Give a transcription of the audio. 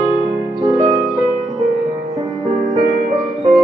(no speech)